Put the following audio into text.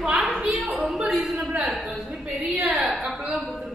குவான்டிட்டியும் ரொம்ப ரீசனபிளா இருக்கு. பெரிய கப்பில் தான் கொடுத்துருக்காங்க.